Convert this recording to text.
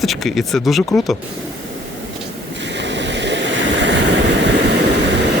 І це дуже круто.